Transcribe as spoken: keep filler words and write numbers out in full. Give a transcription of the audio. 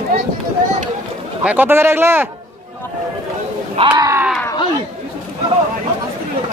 ভাই কত করে এগুলা?